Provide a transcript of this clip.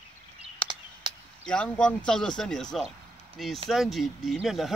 阳光照射身体的时候，你身体里面的。